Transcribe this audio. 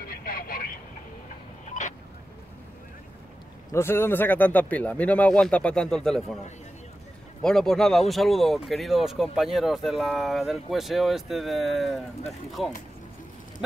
No sé de dónde saca tanta pila, a mí no me aguanta para tanto el teléfono. Bueno, pues nada, un saludo, queridos compañeros del QSO este de Gijón.